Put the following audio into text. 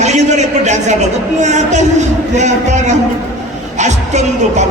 ಅಲ್ಲಿಂದ ಎತ್ಕೊಂಡು ಡ್ಯಾನ್ಸ್ ಆಡ್ಬೋದು ಅಷ್ಟೊಂದು.